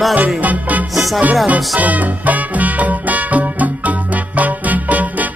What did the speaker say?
Madre, sagrados son.